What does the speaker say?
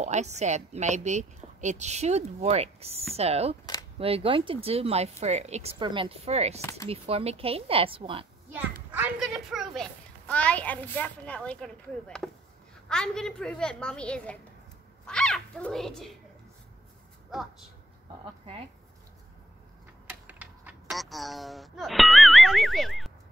I said maybe it should work. So we're going to do my first experiment first before Michaela's one. Yeah, I'm going to prove it. I am definitely going to prove it. I'm going to prove it. Mommy isn't. Ah, the lid. Watch. Oh, okay. Uh-oh. Look, don't do anything.